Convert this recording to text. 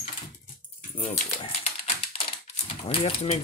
Oh boy. Why do you have to make